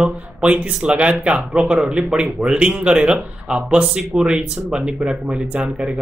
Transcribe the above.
35 लगायतका ब्रोकरहरूले बढी होल्डिङ गरेर बसेको रहेछन् भन्ने कुराको मैले जानकारी।